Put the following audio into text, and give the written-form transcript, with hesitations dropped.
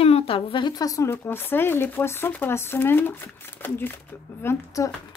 Mental. Vous verrez de toute façon le conseil. Les poissons pour la semaine du 20.